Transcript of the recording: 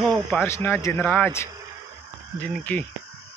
हो पार्श्वनाथ जिनराज जिनकी।